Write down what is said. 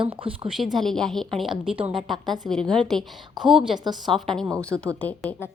खुसखुशीत झालेली आहे आणि अगदी तोंडात टाकताच विरघळते. खूप जास्त सॉफ्ट आणि मऊसूत होते.